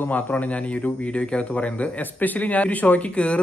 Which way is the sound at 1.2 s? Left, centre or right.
Left.